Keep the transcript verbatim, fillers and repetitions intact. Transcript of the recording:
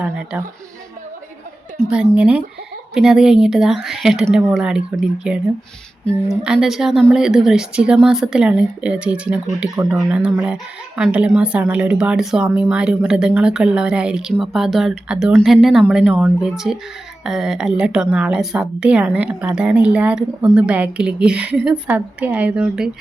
കേട്ടോ. അപ്പം അങ്ങനെ പിന്നെ അത് കഴിഞ്ഞിട്ട് ഇതാ ഏട്ടന്റെ മോൾ ആടിക്കൊണ്ടിരിക്കുകയാണ്. എന്താ വെച്ചാൽ നമ്മൾ ഇത് വൃശ്ചിക മാസത്തിലാണ് ചേച്ചീനെ കൂട്ടിക്കൊണ്ടുപോകുന്നത്. നമ്മളെ മണ്ഡലമാസമാണല്ലോ, ഒരുപാട് സ്വാമിമാരും വ്രതങ്ങളൊക്കെ ഉള്ളവരായിരിക്കും. അപ്പോൾ അത് അതുകൊണ്ട് തന്നെ നമ്മൾ നോൺ വെജ് അല്ല കേട്ടോ, നാളെ സദ്യയാണ്. അപ്പോൾ അതാണ് എല്ലാവരും ഒന്ന് ബാക്കിലേക്ക്, സദ്യ ആയതുകൊണ്ട്.